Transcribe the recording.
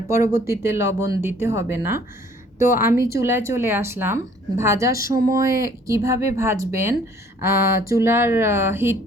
পরবর্তীতে লবণ দিতে হবে না। তো আমি চুলায় চলে আসলাম। ভাজার সময় কিভাবে ভাজবেন, চুলার হিট।